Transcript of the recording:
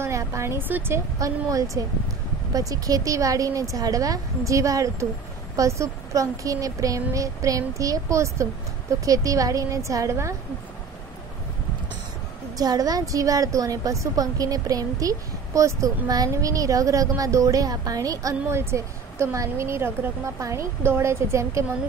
આ પાણી શું છે? અનમોલ છે. પછી ખેતીવાડીને ઝાડવા જીવાડતું, પશુ પંખીને પ્રેમથી એ પોષતું. તો ખેતીવાડીને ઝાડવા જીવાડતું અને પશુ પંખીને પ્રેમથી પોષતું. માનવીની રગ રગમાં દોડે આ પાણી અનમોલ છે. તો માનવીની રગરગમાં પાણી દોડે છે, જેમ કે મનુષ્ય.